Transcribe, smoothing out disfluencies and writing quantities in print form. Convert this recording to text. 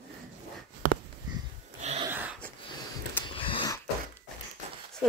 So.